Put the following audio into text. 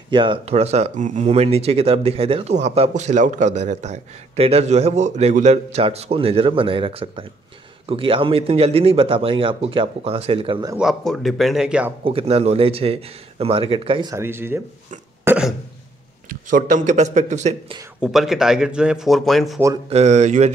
या थोड़ा सा मूवमेंट नीचे की तरफ दिखाई दे रहा है, तो वहाँ पर आपको सेल आउट करना रहता है। ट्रेडर जो है वो रेगुलर चार्ट्स को नज़र बनाए रख सकता है, क्योंकि हम इतनी जल्दी नहीं बता पाएंगे आपको कि आपको कहाँ सेल करना है। वो आपको डिपेंड है कि आपको कितना नॉलेज है मार्केट का, ये सारी चीज़ें। शॉर्ट टर्म के पर्सपेक्टिव से ऊपर के टारगेट जो है 4.4 USD।